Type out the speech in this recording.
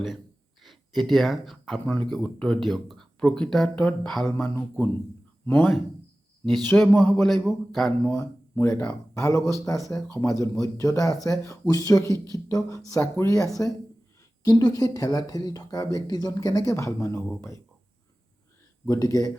এতিয়া আপোনালোকে উত্তৰ দিয়ক, প্ৰকৃতাৰ্থত ভাল মানুহ কোন? মই নিশ্চয় মই হ'ব লাগিব, কাৰণ মোৰ এটা ভাল অৱস্থা আছে, সমাজত মৰ্যাদা আছে, উচ্চ শিক্ষিত, চাকৰি আছে। কিন্তু সেই ঠেলা ঠেলি থকা ব্যক্তিজন কেনেকৈ ভাল মানুহ হ'ব পাৰিব? গতিকে।